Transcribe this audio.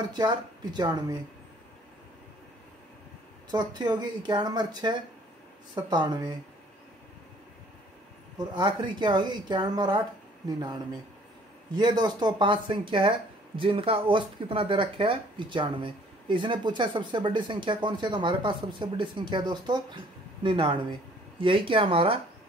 4 95, चौथी होगी 91 6 97 और आखिरी क्या होगी 91 8 99। ये दोस्तों पांच संख्या है जिनका औसत कितना दे रखा है 95। इसने पूछा सबसे बड़ी संख्या कौन सी है, तो हमारे पास सबसे बड़ी संख्या है दोस्तों 99। यही क्या हमारा।